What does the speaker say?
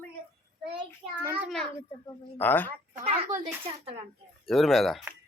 మంచం మీద కూర్చోపో. ఆ? బాంబులు తెచ్చేస్తాడంట. ఎవరి మీద?